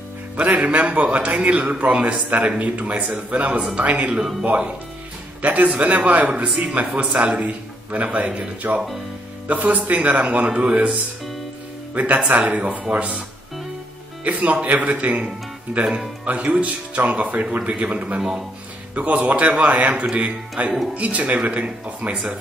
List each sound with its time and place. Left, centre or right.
0.4 s a man's voice: right
5.4 s a man's voice: right
11.9 s a man's voice: right
14.2 s a man's voice: right
15.2 s speech: centre
16.3 s a man's voice: right